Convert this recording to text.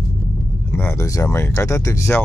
Да, друзья мои, когда ты взял